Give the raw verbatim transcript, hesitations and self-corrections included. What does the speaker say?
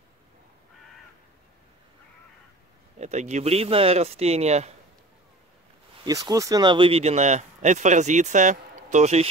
Это гибридное растение. Искусственно выведенная. Это форзиция. Тоже еще.